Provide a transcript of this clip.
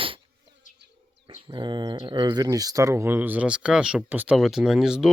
Вірніше, старого зразка, щоб поставити на гніздо.